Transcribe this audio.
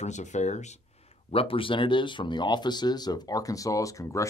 Affairs, representatives from the offices of Arkansas's Congressional